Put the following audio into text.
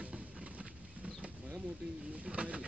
Baga moti, moti.